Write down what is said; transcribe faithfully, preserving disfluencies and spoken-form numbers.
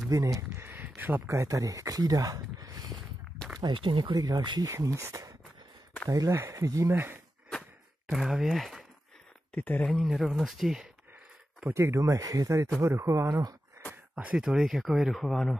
Zbiny, šlapka je tady, křída a ještě několik dalších míst. Tadyhle vidíme právě ty terénní nerovnosti po těch domech. Je tady toho dochováno asi tolik, jako je dochováno.